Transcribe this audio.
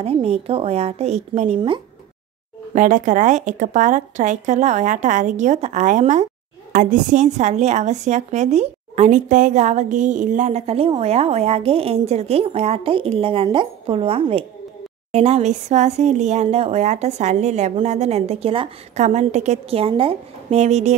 මේක ඔයාට ඉක්මනින්ම වැඩ කරයි. එකපාරක් try කරලා ඔයාට හරි ගියොත් ආයම හදිසියෙන් සල්ලි අවශ්‍යයක් වෙදී අනිත් අය ගාව ගිහින් ඉල්ලන්න කලින් ඔයා ඔයාගේ ඒන්ජල්ගෙන් ඔයාට ඉල්ලගන්න පුළුවන් වෙයි. එහෙනම් විශ්වාසයෙන් ලියන්න ඔයාට සල්ලි ලැබුණාද නැද්ද කියලා කමෙන්ට් එකෙත් කියන්න. මේ වීඩියෝ.